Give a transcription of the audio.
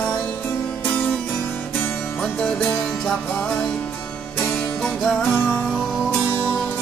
มันเธอเดินจากไป เพลงของเขา